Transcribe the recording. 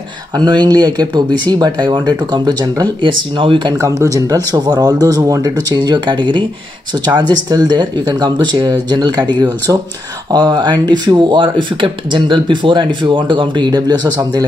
Unknowingly I kept OBC, but I wanted to come to general. Yes, now you can come to general. So for all those who wanted to change your category, so chance is still there. You can come to general category also. And if you kept general before and if you want to come to EWS or something like